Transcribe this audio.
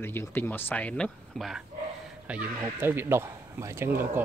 ដែលយើងទិញមកសែនហ្នឹងបាទហើយយើងហូបទៅវាដុះបាទអញ្ចឹងខ្ញុំក៏។